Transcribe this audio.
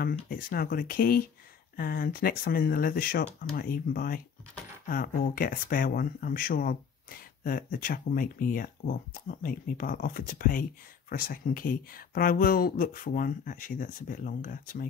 It's now got a key, and next time in the leather shop I might even buy or get a spare one. I'm sure the chap will make me, well, not make me, but I'll offer to pay for a second key. But I will look for one actually that's a bit longer to make.